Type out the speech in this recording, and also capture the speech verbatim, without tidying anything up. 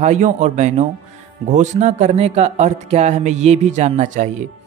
भाइयों और बहनों, घोषणा करने का अर्थ क्या है हमें ये भी जानना चाहिए।